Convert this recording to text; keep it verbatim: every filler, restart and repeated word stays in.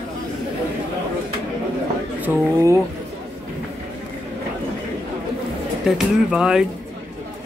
So. Der Glühwein.